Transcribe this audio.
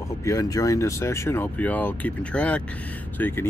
Hope you're enjoying this session. Hope you all keeping track so you can